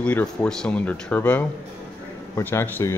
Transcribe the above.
2-liter 4-cylinder turbo, which actually